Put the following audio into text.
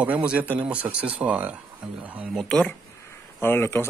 Como vemos, ya tenemos acceso al motor. Ahora lo que vamos